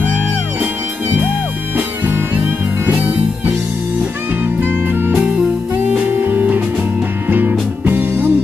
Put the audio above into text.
I'm